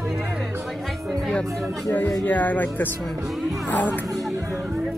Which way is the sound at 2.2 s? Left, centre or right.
Left.